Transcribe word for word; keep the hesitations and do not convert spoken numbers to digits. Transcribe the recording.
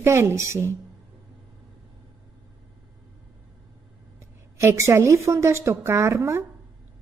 Θέληση. Εξαλείφοντας το κάρμα.